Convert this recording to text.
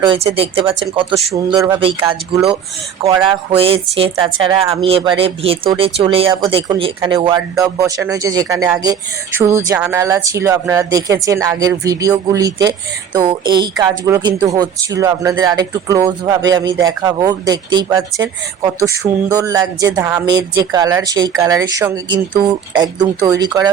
রয়েছে। দেখতে পাচ্ছেন কত সুন্দরভাবে এই কাজগুলো করা হয়েছে। তাছাড়া আমি এবারে ভেতরে চলে যাব। দেখুন, যেখানে ওয়ার্ডরোব বসানো হয়েছে, যেখানে আগে শুধু জানালা ছিল, আপনারা দেখেছেন আগের ভিডিওগুলিতে। তো এই কাজগুলো কিন্তু হচ্ছিল। আপনাদের আরেকটু ক্লোজভাবে আমি দেখাবো। দেখতেই পাচ্ছেন কত সুন্দর লাগছে। ধামের যে কালার, সেই কালারের সঙ্গে কিন্তু একদম তৈরি করা।